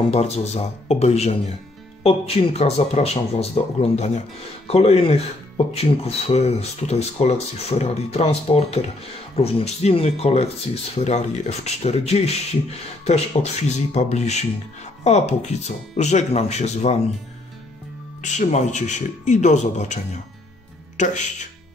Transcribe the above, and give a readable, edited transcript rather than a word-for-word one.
Bardzo za obejrzenie odcinka. Zapraszam Was do oglądania kolejnych odcinków tutaj z kolekcji Ferrari Transporter, również z innych kolekcji, z Ferrari F40, też od Fizi Publishing. A póki co żegnam się z Wami. Trzymajcie się i do zobaczenia. Cześć!